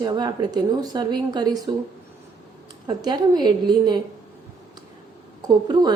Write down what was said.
હવે આપણે તેનું સર્વિંગ કરીશું. અત્યારે મેં ઇડલીને ખોપરું.